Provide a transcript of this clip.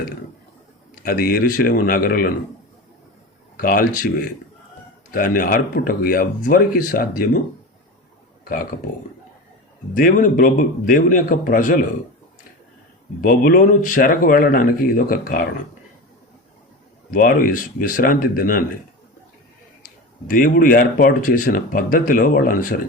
అది యెరూషలేము నగరులను కాల్చివేయును. దాన్ని ఆర్పుటకు ఎవ్వరికి సాధ్యము కాకపోవు. దేవుని యొక్క ప్రజలు బబులోను చెరకు వెళ్ళడానికి ఇదొక కారణం. వారు విశ్రాంతి దినాన్ని దేవుడు ఏర్పాటు చేసిన పద్ధతిలో వాళ్ళు అనుసరించారు.